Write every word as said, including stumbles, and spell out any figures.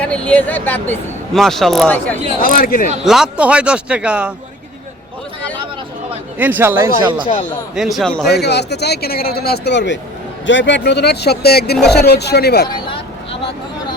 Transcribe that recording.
নিয়ে যায় ব্যাগ বেশি। মাশাল্লাহ। আবার কিনে। লাভ তো হয় দশ টাকা। ইনশাল্লাহ ইনশাল্লাহ ইনশাল্লাহ হয়ে যাবে। কেউ আসতে চায় কেনাকাটার জন্য আসতে পারবে। জয়পুরহাট নতুন হাট সপ্তাহে একদিন বসে, রোজ শনিবার।